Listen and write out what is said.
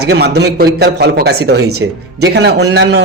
আজকে মাধ্যমিক পরীক্ষার ফল প্রকাশিত হয়েছে, যেখানে অন্যান্য